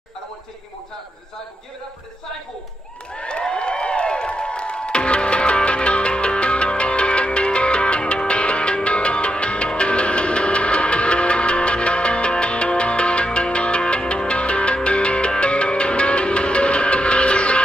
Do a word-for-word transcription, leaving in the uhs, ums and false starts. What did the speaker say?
I don't want to take any more time for Disciple. Give it up for Disciple.